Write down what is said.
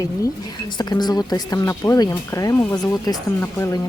З таким золотистим напиленням, кремово-золотистим напиленням.